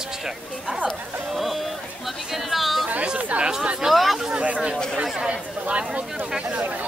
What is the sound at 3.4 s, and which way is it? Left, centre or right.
Speech, right.